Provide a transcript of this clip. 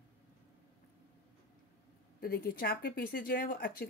तो देखिए चाप के पीसेस जो है वो अच्छी